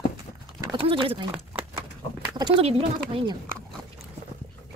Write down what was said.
아까 청소기 해서 다행이다. 아까 청소기 밀어놔서 다행이야.